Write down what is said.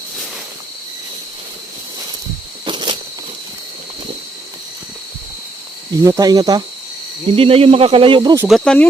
Ingat ha, ingat ha. Hindi na yun makakalayo, bro. Sugatan yun.